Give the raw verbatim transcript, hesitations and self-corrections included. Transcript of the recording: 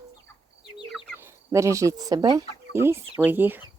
Бережіть себе і своїх.